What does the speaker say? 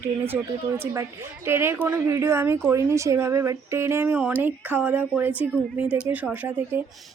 ট্রেনে চেপে পড়েছি, বাট ট্রেনের কোনো ভিডিও আমি করিনি সেভাবে। বাট ট্রেনে আমি অনেক খাওয়া দাওয়া করেছি, ঘুগনি থেকে, শশা থেকে।